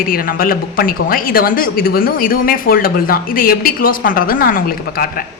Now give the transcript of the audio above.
தெரியிற நம்பரில் புக் பண்ணிக்கோங்க. இதை வந்து இது வந்து இதுவுமே ஃபோல்டபுள் தான். இதை எப்படி க்ளோஸ் பண்ணுறதுன்னு நான் உங்களுக்கு இப்போ காட்டுறேன்.